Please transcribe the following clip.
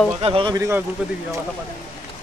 ভালো ভিডিও গ্রুপে দিবি আমার।